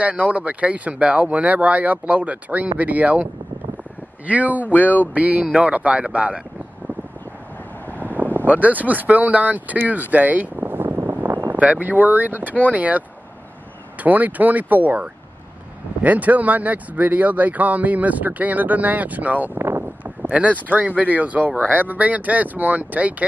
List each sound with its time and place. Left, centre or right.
0.0 s speech: centre
4.3 s speech: centre
4.7 s a sound: left
5.1 s speech: centre
8.1 s a sound: right
8.5 s speech: centre
11.4 s speech: centre
14.0 s speech: centre
19.6 s a sound: right
20.2 s speech: centre